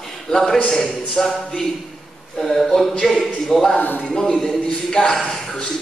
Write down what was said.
La presenza di oggetti volanti non identificati, così.